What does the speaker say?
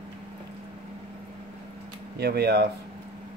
Here we have